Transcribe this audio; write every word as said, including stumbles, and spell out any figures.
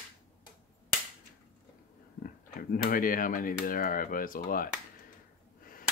I have no idea how many there are, but it's a lot.